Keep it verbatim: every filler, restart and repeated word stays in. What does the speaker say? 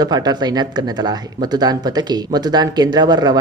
फाटा तैनात करण्यात आला आहे. मतदान पथके मतदान केंद्रावर रवाना.